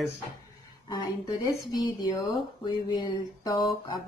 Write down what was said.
In today's video, we will talk about